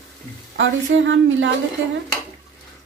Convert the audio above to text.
और इसे हम मिला लेते हैं।